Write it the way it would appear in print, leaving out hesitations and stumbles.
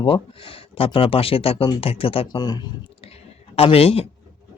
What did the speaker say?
আপনারা পাশে থাকুন, দেখতে থাকুন। আমি।